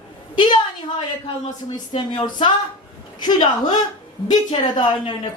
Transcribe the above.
İlâ nihaye kalmasını istemiyorsa külahı bir kere daha önlerine.